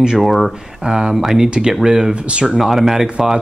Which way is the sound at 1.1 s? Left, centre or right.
Centre.